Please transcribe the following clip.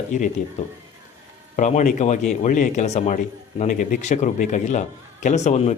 ಈ ರೀತಿ ಇತ್ತು: ಪ್ರಾಮಾಣಿಕವಾಗಿ ಒಳ್ಳೆಯ ಕೆಲಸ ಮಾಡಿ, ನನಗೆ ಭಿಕ್ಷಕರು ಬೇಕಾಗಿಲ್ಲ, ಕೆಲಸವನ್ನು.